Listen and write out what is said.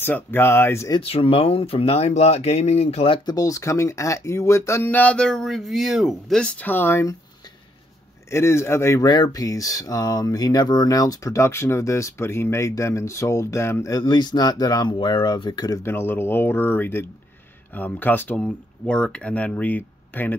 What's up, guys? It's Ramon from 9 Block Gaming and Collectibles coming at you with another review. This time, it is of a rare piece. He never announced production of this, but he made them and sold them. At least not that I'm aware of. It could have been a little older. He did custom work and then repainted.